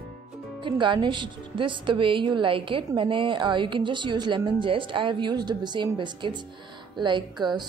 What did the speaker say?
You can garnish this the way you like it. You can just use lemon zest. I have used the same biscuits like.